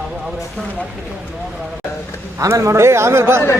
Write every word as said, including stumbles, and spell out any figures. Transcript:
ಆಮೇಲೆ. ಏ, ಆಮೇಲೆ ಬಾ.